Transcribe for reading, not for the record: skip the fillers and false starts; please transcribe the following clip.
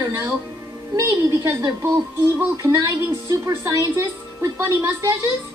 Don't know. Maybe because they're both evil, conniving super scientists with funny mustaches?